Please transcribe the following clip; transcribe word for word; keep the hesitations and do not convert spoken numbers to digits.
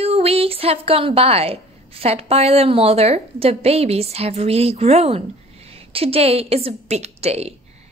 Two weeks have gone by. Fed by their mother, the babies have really grown. Today is a big day.